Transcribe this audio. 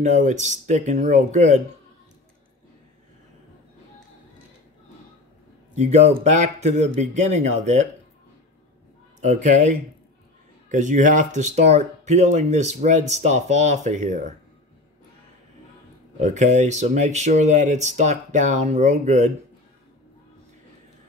Know it's sticking real good. You go back to the beginning of it, okay? Because you have to start peeling this red stuff off of here. Okay, so make sure that it's stuck down real good.